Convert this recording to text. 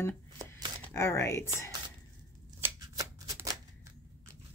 All right.